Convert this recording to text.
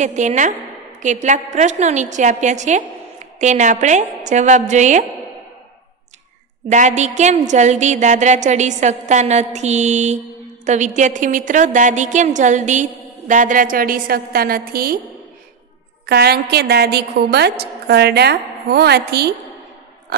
તેના કેટલાક પ્રશ્નો નીચે આપ્યા છે, તેના આપણે જવાબ જોઈએ. દાદી કેમ જલ્દી દાદરા ચડી શકતા નથી? તો વિદ્યાર્થી મિત્રો, દાદી કેમ જલ્દી દાદરા ચડી શકતા નથી? કારણ કે દાદી ખૂબ જ ઘરડા હોવાથી.